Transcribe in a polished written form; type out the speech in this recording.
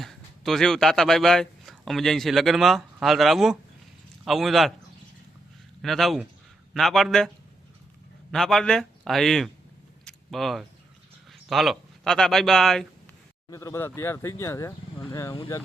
તો સેવું તાતા bye bye. અમે જઈએ છીએ લગ્નમાં. હાલ તાર આવું આવું તાર નથી આવું? ના પાડ દે, ના પાડ દે. હા એમ બસ. તો હાલો, તાતા બાય બાય. મિત્રો, બધા તૈયાર થઈ ગયા છે અને હું.